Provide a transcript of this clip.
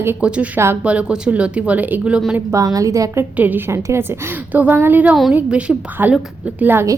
কচুর শাক বলো, কচুর লতি বলো, এগুলো মানে বাঙালিদের একটা ট্রেডিশান, ঠিক আছে? তো বাঙালিরা অনেক বেশি ভালো লাগে।